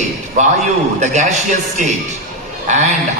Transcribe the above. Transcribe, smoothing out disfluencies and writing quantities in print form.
Vayu, the gaseous state, and